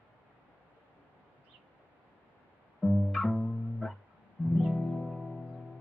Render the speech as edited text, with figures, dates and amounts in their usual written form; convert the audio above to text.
(no speech)